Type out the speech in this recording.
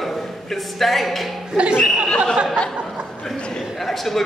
It stank. It actually looks.